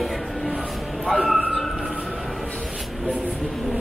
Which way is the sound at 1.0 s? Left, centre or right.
Centre.